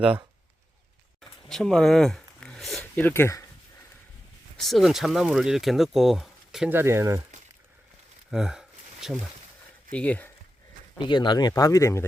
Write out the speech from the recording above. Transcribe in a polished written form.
천마는 이렇게 썩은 참나무를 이렇게 넣고 캔 자리에는 천마 이게 나중에 밥이 됩니다.